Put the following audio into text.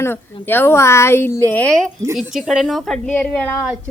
ಯವ್ವ, ಇಲ್ಲೇ ಈಚೆ ಕಡೆನೂ ಕಡ್ಲಿ ಅರಿವಿ ಆಚೆ.